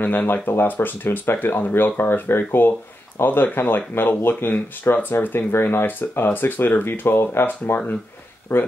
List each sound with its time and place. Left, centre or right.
0.0 s speech: left
8.5 s speech: left